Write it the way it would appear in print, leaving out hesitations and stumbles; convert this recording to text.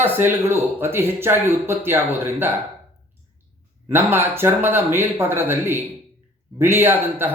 ಸೆಲ್ಗಳು ಅತಿ ಹೆಚ್ಚಾಗಿ ಉತ್ಪತ್ತಿಯಾಗೋದ್ರಿಂದ ನಮ್ಮ ಚರ್ಮದ ಮೇಲ್ಪದರದಲ್ಲಿ ಬಿಳಿಯಾದಂತಹ.